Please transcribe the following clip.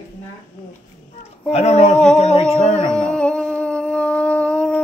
I don't know if you can return them though.